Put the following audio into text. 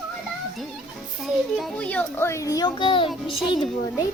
Seni bu yoga bir şeydi bu. Ne?